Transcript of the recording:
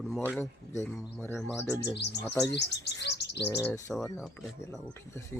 Good morning, જય મરે મહાદેવ, જય માતાજી. ને સવારના આપણે વહેલા ઉઠી જશે.